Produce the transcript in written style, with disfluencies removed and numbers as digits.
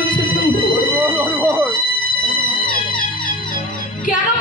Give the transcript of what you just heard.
কেন?